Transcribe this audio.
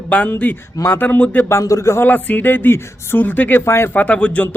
বান্দি, মাথার মধ্যে বান্দরকে হলা ছিঁড়ে দি, চুল থেকে পায়ের পাতা পর্যন্ত।